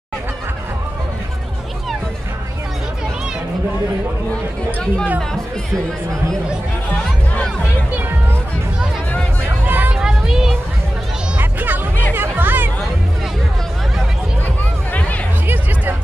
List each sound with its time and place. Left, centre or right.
9.7 s hubbub: right
9.9 s a sound: centre
11.3 s music: right
15.4 s music: right